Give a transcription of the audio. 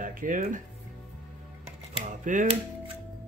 Back in, pop in.